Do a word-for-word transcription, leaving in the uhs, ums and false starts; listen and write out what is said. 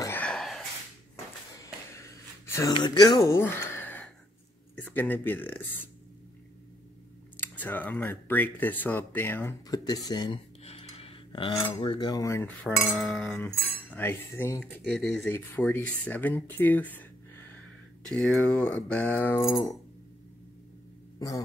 So the goal is gonna be this. So I'm gonna break this all down, put this in. Uh, we're going from, I think it is a forty-seven tooth to about, oh,